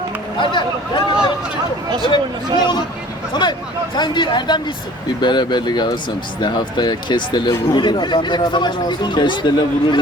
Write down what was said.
Erdem, gel. Oğlum. Samet sen değil, Erdem gitsin. Bir beraberlik alırsam sizden haftaya Kestel'e vururum. Ben beraber aldım. Kestel'e vururum.